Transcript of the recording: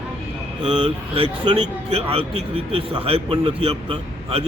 શૈક્ષણિક કે આર્થિક રીતે સહાય પણ નથી આપતા. આજે.